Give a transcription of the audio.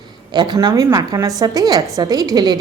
এখন আমি মাখানার সাথেই একসাথেই ঢেলে।